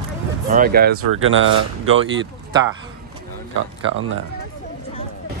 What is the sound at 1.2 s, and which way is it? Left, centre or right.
Speech, right.